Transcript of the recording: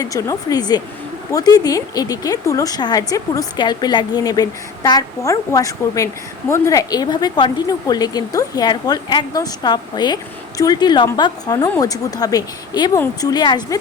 জন্য ফ্রিজে। প্রতিদিন এটিকে তুলোর সাহায্যে পুরো স্ক্যাল্পে লাগিয়ে নেবেন, তারপর ওয়াশ করবেন। বন্ধুরা, এভাবে কন্টিনিউ করলে কিন্তু হেয়ার ফল একদম স্টপ হয়ে চুলটি লম্বা, ঘন, মজবুত হবে এবং চুলে আসবে।